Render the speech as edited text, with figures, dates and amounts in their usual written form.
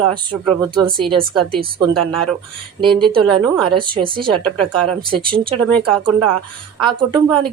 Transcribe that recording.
రాష్ట్ర ప్రభుత్వం సీరియస్గా తీసుకుందన్నారు. నిందితులను అరెస్ట్ చేసి చట్ట ప్రకారం శిక్షించడమే కాకుండా ఆ కుటుంబానికి.